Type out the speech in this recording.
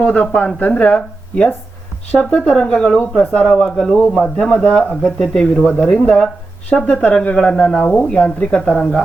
ಹೌದಪ್ಪ ಅಂತಂದ್ರೆ ಎಸ್, ಶಬ್ದ ತರಂಗಗಳು ಪ್ರಸಾರವಾಗಲು ಮಾಧ್ಯಮದ ಅಗತ್ಯತೆವಿರುವುದರಿಂದ ಶಬ್ದ ತರಂಗಗಳನ್ನು ನಾವು ಯಾಂತ್ರಿಕ ತರಂಗ.